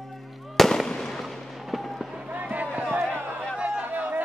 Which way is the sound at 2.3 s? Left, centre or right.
Right.